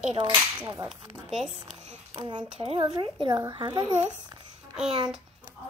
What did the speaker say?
It'll have like this, and then turn it over, it'll have like this, and.